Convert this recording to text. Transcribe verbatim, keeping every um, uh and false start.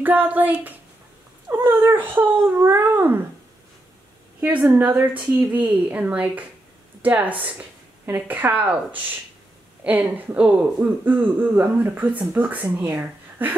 Got like another whole room. Here's another T V and like desk and a couch and oh, ooh, ooh, ooh, I'm gonna put some books in here.